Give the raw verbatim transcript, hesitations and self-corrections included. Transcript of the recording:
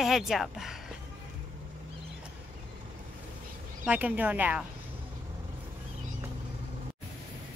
Heads up. Like I'm doing now.